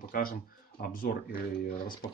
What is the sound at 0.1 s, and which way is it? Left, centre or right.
Speech, left.